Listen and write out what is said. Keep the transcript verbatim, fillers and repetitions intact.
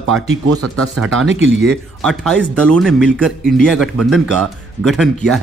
Party को सत्ता से हटाने के लिए अट्ठाईस दलों ने मिलकर इंडिया गठबंधन का गठन किया है।